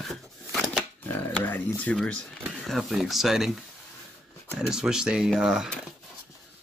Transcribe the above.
Alright, YouTubers, definitely exciting. I just wish they